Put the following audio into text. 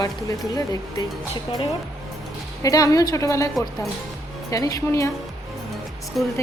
তুলে তুলে দেখতে ইচ্ছে করে ওর। এটা আমিও ছোটোবেলায় করতাম জানিস মুনিয়া, স্কুল।